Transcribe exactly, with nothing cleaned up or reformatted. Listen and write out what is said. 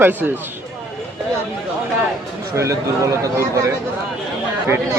পাইছিস? শরীরের দুর্বলতা দূর করে, পেট।